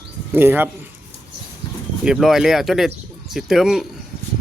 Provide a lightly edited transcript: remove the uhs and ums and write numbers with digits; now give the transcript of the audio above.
นี่ครับ เรียบร้อยแล้วจนได้สิเติม